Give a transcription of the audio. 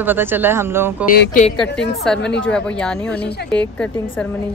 पता चला है हम लोगों को ये cake cutting ceremony जो है वो यहाँ नहीं होनी। Cake cutting ceremony.